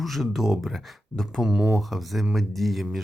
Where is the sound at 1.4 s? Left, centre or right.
Centre.